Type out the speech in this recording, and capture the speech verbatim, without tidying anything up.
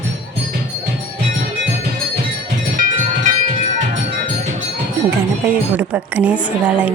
గణపయ్య గుడి పక్కనే శివాలయం.